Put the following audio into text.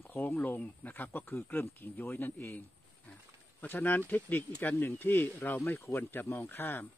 โค้งลงนะครับ ก็คือเริ่มกิ่งย้อยนั่นเอง เพราะฉะนั้นเทคนิคอีกอันหนึ่งที่เราไม่ควรจะมองข้าม